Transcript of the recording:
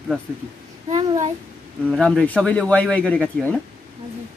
प्रस्तुति? राम्रै। राम्रै, सबैले वाइ वाइ गरेका थिए होइन? हजुर।